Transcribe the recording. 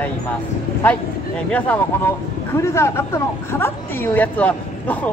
います。はい、皆さんはこのクールザーだったのかなっていうやつはどう